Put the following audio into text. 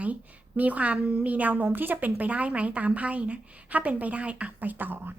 มีแนวโน้มที่จะเป็นไปได้ไหมตามไพ่นะ ถ้าเป็นไปได้อ่ะไปต่อ